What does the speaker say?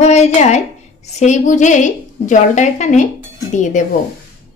হয়ে যায় সেই বুঝেই জলটা এখানে দিয়ে দেব।